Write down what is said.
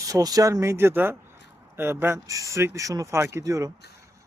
Sosyal medyada ben sürekli şunu fark ediyorum.